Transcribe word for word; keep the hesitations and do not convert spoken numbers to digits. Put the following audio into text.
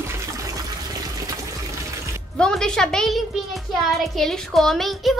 Vamos deixar bem limpinha aqui a área que eles comem e